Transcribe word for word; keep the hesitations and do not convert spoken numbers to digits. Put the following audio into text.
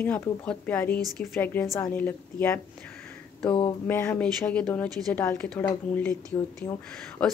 आपको बहुत प्यारी इसकी फ्रेगरेंस आने लगती है। तो मैं हमेशा ये दोनों चीज़ें डाल के थोड़ा भून लेती होती हूँ। और।